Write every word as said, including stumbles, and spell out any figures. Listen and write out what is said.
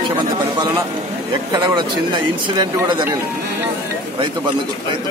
ముఖ్యమంత్రి పరిపాలన ఎక్కడ కూడా చిన్న ఇన్సిడెంట్ కూడా జరగలేదు. రైతు బంధుకు రైతు.